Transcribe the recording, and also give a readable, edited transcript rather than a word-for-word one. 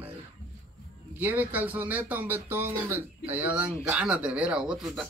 Lleve calzoneta, un betón, hombre. Allá dan ganas de ver a otros.